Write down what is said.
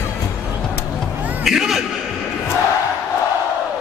이름은?